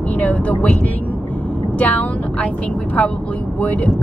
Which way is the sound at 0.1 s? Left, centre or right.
Left.